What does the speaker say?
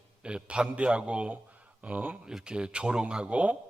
반대하고 이렇게 조롱하고.